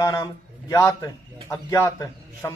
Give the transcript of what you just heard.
नाम ज्ञात अज्ञात।